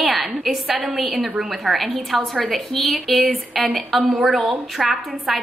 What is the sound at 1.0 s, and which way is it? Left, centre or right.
A woman's voice, centre.